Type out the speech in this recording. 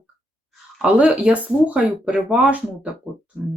Але я слухаю переважно так от.